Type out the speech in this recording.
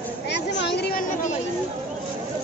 ऐसे मांग रही वरना।